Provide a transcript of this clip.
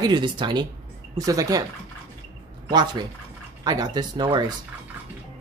I can do this, Tiny. Who says I can't? Watch me. I got this, no worries.